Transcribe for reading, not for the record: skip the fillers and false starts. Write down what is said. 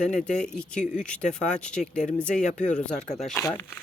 Senede 2-3 defa çiçeklerimize yapıyoruz arkadaşlar.